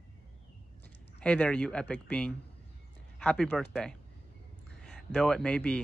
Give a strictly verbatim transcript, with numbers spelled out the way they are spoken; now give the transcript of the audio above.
Hey there, you epic being. Happy birthday. Though it may be